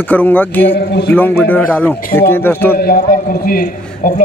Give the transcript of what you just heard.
करूँगा कि long video डालूँ। देखिए दोस्तों। यहाँ पर कुर्सी।